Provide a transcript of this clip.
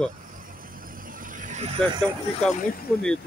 O sertão fica muito bonito.